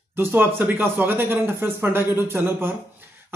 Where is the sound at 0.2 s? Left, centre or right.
Right.